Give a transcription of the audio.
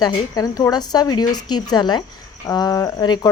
आहे, कारण थोडासा व्हिडिओ स्किप झाला आहे रेकॉर्ड.